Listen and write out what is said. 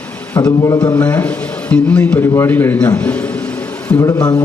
അതുപോലെ തന്നെ ഇന്ന് ഈ പരിപാടി കഴിഞ്ഞാൽ ഇവിടെ നിന്ന്.